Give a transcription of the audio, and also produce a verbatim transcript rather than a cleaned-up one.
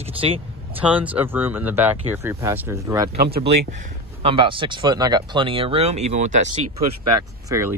You can see tons of room in the back here for your passengers to ride comfortably. I'm about six foot and I got plenty of room, even with that seat pushed back fairly.